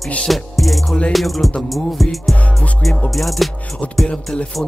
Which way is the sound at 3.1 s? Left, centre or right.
Centre.